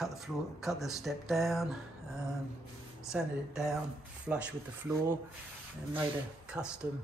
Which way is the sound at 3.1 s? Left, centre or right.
Centre.